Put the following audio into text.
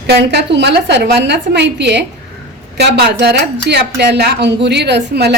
कारण का तुम्हाला सर्वांनाच माहिती आहे का बाजारात जी आपल्याला अंगुरी रसमलाई.